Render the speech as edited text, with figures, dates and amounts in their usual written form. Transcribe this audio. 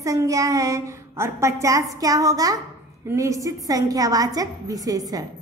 संज्ञा है। और 50 क्या होगा? निश्चित संख्यावाचक विशेषण।